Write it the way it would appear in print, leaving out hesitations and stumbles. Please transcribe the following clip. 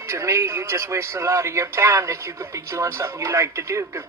To me, you just waste a lot of your time that you could be doing something you like to do.